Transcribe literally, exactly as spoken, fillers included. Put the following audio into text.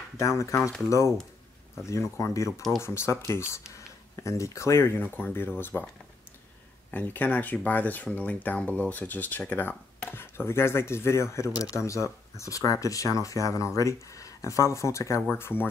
Down in the comments below of the Unicorn Beetle Pro from Supcase and the clear Unicorn Beetle as well. And you can actually buy this from the link down below, so just check it out. So if you guys like this video, hit it with a thumbs up and subscribe to the channel if you haven't already. And follow Phone Tech at Work for more.